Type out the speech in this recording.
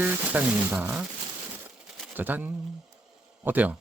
색상입니다. 짜잔. 어때요?